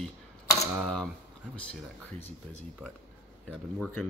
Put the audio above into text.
I always say that, crazy busy, but yeah, I've been working.